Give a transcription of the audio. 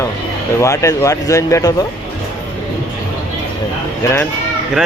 વાટે વાટ જોઈને બેઠો તો ગ્રાન.